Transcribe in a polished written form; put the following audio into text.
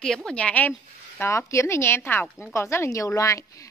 Kiếm của nhà em. Đó, kiếm thì nhà em Thảo cũng có rất là nhiều loại.